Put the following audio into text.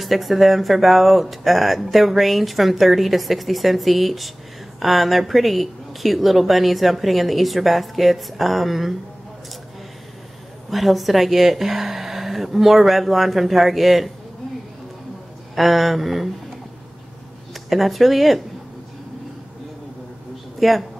Six of them for about, they range from 30 to 60 cents each. They're pretty cute little bunnies that I'm putting in the Easter baskets. What else did I get? More Revlon from Target. And that's really it. Yeah.